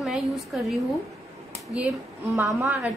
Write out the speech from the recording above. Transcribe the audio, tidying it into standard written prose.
मैं यूज़ कर रही हूँ ये मामा।